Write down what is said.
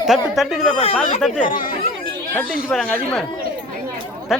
தட்டு தட்டுக்குதா பாரு, பாக்கு தட்டு தட்டு இஞ்சி பாருங்க அதிகமாக.